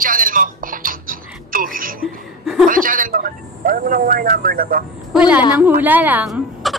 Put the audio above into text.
Channel mo? Two. Ano channel mo? Ano mo nakuha yung number na to? Wala, nang hula lang.